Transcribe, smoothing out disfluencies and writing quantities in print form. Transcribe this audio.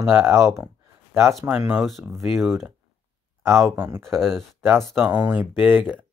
That album. That's my most viewed album because that's the only big